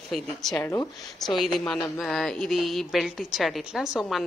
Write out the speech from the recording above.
ఇది ఇచ్చాడు. సో ఇది మనం ఇది ఈ బెల్ట్ ఇచ్చాడు ఇట్లా. సో మన